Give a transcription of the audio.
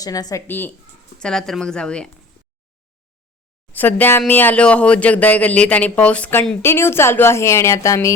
दर्शनासाठी. चला तर मग जाऊया. सध्या आम्ही आलो आहोत जगदाळे गल्लीत आणि पाऊस कंटिन्यू चालू आहे आणि आता आम्ही.